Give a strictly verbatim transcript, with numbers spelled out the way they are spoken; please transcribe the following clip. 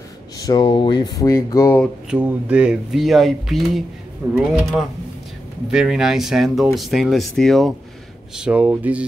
So if we go to the V I P room, very nice handle, stainless steel. So this is